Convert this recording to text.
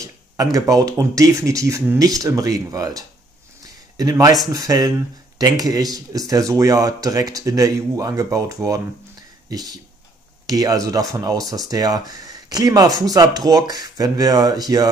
Angebaut und definitiv nicht im Regenwald. In den meisten Fällen, denke ich, ist der Soja direkt in der EU angebaut worden. Ich gehe also davon aus, dass der Klimafußabdruck, wenn wir hier